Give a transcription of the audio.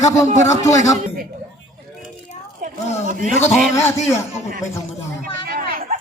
ครับผมคนรับถ้วยครับ เออดีแล้วก็ทองฮะที่อ่ะโอ้โหไม่ธรรมดา